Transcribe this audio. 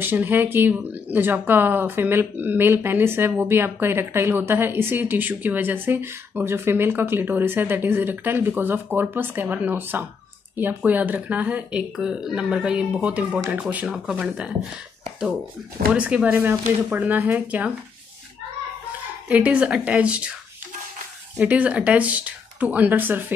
है कि जो आपका female male penis है वो भी आपका इरेक्टाइल होता है इसी टिश्यू की वजह से, और जो फीमेल का क्लिटोरिस है that is erectile because of corpus cavernosa. ये आपको याद रखना है, एक नंबर का ये बहुत इंपॉर्टेंट क्वेश्चन आपका बनता है। तो और इसके बारे में आपने जो पढ़ना है क्या, it is attached to under surface.